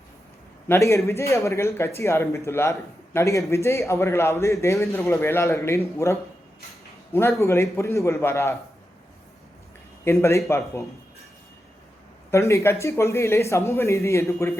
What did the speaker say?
நடிகர் விஜய் அவர்கள் கட்சி ஆரம்பித்துள்ளார். நடிகர் விஜய் அவர்களாவது தேவேந்திரகுல வேளாளர்களின் உணர்வுகளை புரிந்து கொள்வாரா என்பதை பார்ப்போம். தன்னுடைய கட்சி கொள்கையிலே சமூக நீதி என்று குறிப்பிட்டார்.